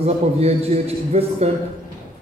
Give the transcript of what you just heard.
Zapowiedzieć występ.